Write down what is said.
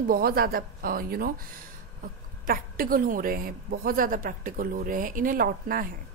बहुत ज़्यादा प्रैक्टिकल हो रहे हैं, बहुत ज़्यादा प्रैक्टिकल हो रहे हैं, इन्हें लौटना है।